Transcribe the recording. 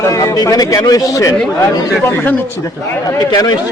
আপনি এখানে কেন এসেছেন? আপনি কেন এসেছেন?